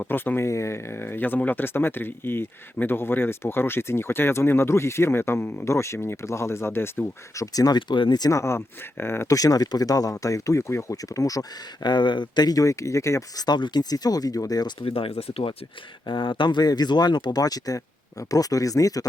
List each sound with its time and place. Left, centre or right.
0.1 s speech: left
0.4 s speech: left
7.3 s speech: left
8.3 s speech: left
9.3 s speech: left
10.9 s speech: left
11.8 s speech: left
13.3 s speech: left
16.5 s speech: left